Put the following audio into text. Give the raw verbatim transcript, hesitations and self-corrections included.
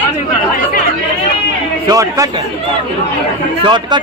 Shortcut shortcut.